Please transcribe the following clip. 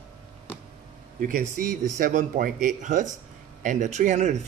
You can see the 7.8 Hertz and the 350